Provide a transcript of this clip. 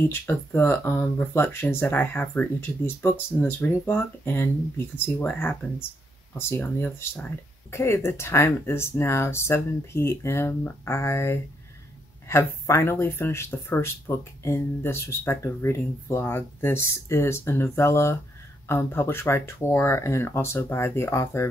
Each of the reflections that I have for each of these books in this reading vlog, and you can see what happens. I'll see you on the other side. Okay, the time is now 7 p.m. I have finally finished the first book in this respective reading vlog. This is a novella published by Tor and also by the author.